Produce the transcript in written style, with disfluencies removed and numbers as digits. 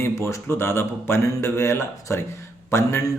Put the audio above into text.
పోస్టులు దాదాపు 12,000 సారీ 12.